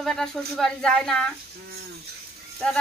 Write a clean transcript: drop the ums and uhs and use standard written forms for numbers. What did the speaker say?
বেটা শ্বশুর বাড়ি যায় না। তারা।